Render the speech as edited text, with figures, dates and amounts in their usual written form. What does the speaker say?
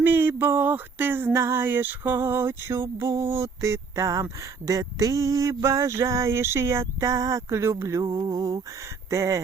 Мій Бог, ти знаєш, хочу бути там, де ти бажаєш, я так люблю.